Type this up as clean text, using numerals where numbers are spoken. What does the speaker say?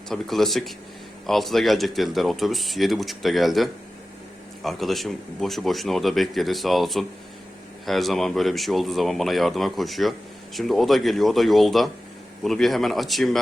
Tabii klasik 6'da gelecek dediler otobüs. 7.30'da geldi. Arkadaşım boşu boşuna orada bekledi sağ olsun. Her zaman böyle bir şey olduğu zaman bana yardıma koşuyor. Şimdi o da geliyor, o da yolda. Bunu bir hemen açayım ben.